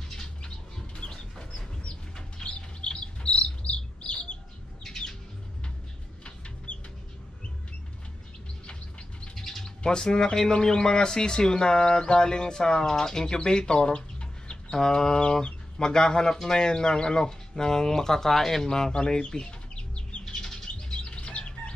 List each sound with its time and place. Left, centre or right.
0.7 s bird: centre
4.0 s chicken: left
4.8 s squawk: centre
6.7 s chicken: left
9.3 s bird: centre
9.8 s speech: centre
19.2 s chicken: left
20.3 s bird flight: centre